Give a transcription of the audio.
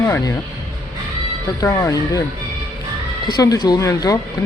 아니에요. 딱딱한 아닌데 쿠션도 좋으면서.